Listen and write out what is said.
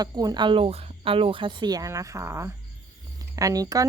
ระกูลอะโลคาเซียนะคะ อันนี้ก็